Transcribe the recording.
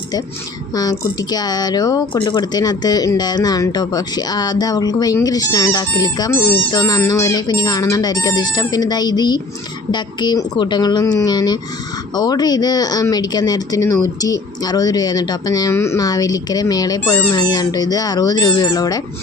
കുട്ടിക്ക് ആരോ കൊണ്ട് കൊടുത്തതിനകത്ത് ഉണ്ടായിരുന്നതാണ് കേട്ടോ. പക്ഷേ അത് അവൾക്ക് ഭയങ്കര ഇഷ്ടമാണ് കേട്ടോ ആ കിലുക്കം. എനിക്ക് തോന്നുന്നു അന്ന് മുതലേ കുഞ്ഞ് കാണുന്നുണ്ടായിരിക്കും അതിഷ്ടം. പിന്നെ ഇതാ ഇത് ഈ ഡക്കിയും കൂട്ടങ്ങളും ഞാൻ ഓർഡർ ചെയ്ത് മേടിക്കാൻ നേരത്തിന് 160 രൂപയായിരുന്നു കേട്ടോ. അപ്പം ഞാൻ മാവേലിക്കര മേളയിൽ പോയപ്പോൾ വാങ്ങിയതാണ് കേട്ടോ. ഇത് 60 രൂപയുള്ളൂ അവിടെ.